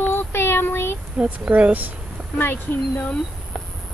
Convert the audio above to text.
Whole family. That's gross. My kingdom.